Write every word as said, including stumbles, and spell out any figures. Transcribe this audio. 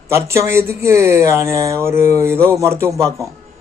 தற்சமயத்துக்கு ஒரு ஏதோ மருத்துவம் பார்க்கும்.